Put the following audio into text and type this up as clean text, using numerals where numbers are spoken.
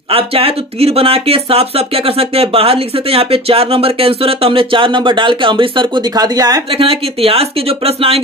आप चाहे तो तीर बना के साफ साफ क्या कर सकते हैं, बाहर लिख सकते हैं। यहाँ पे 4 नंबर का आंसर है तो हमने 4 नंबर डाल के अमृतसर को दिखा दिया है। रखना कि इतिहास के जो प्रश्न आएंगे।